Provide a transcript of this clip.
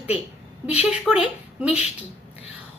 বিশেষ করে মিষ্টি।